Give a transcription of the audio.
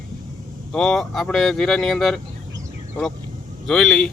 તો આપણે જીરાની અંદર થોડોક જોઈ લઈએ.